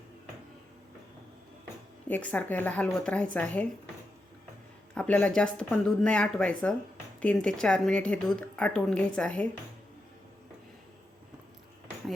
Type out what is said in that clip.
एकसारखं याला हलवत राहायचं आहे. आपल्याला जास्त पण दूध नाही आटवायचं. 3 ते 4 मिनिट हे दूध आटवून घ्यायचं आहे.